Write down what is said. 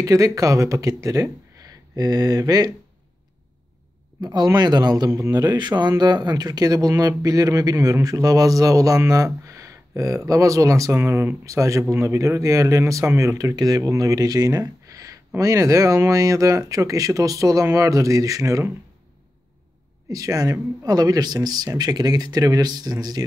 Çekirdek kahve paketleri ve Almanya'dan aldım bunları. Şu anda hani Türkiye'de bulunabilir mi bilmiyorum. Şu Lavazza olanla Lavazza olan sanırım sadece bulunabilir. Diğerlerini sanmıyorum Türkiye'de bulunabileceğini. Ama yine de Almanya'da çok eşi dostu olan vardır diye düşünüyorum. Hiç yani alabilirsiniz. Yani bir şekilde getirtirebilirsiniz diye.